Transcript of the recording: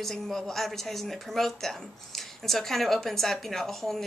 Using mobile advertising to promote them. And so it kind of opens up, a whole new